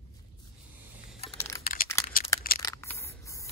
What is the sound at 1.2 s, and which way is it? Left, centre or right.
Computer keyboard, centre.